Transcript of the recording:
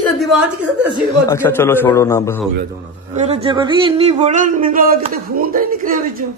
दीवार च किसे तेरा सिर बज। अच्छा चलो छोड़ो ना, बस हो गया जो होना था। मेरे जबरी इन्नी बड़न, मेरा किते खून तो नहीं निकलिया विचों।